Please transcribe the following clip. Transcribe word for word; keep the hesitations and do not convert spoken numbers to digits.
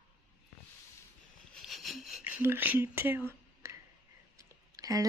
Look at tail. Hello.